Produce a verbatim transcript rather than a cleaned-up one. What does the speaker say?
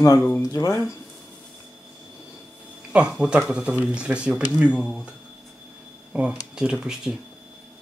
На голову надеваем. А, вот так вот это выглядит красиво. Подними голову вот так. О, теперь опусти.